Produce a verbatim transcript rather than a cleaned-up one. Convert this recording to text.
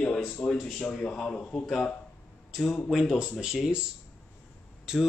Is going to show you how to hook up two Windows machines, two.